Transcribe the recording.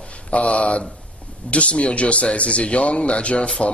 Dunsimi Ojo says he's a young Nigerian farmer.